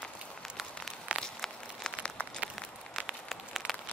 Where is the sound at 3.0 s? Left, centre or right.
Centre.